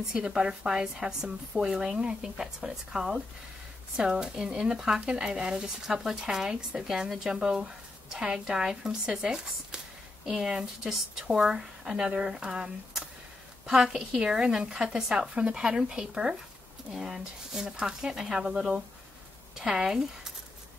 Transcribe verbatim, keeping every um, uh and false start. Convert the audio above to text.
See the butterflies have some foiling, I think that's what it's called. So in, in the pocket I've added just a couple of tags, again the jumbo tag die from Sizzix, and just tore another um, pocket here and then cut this out from the pattern paper. And in the pocket I have a little tag.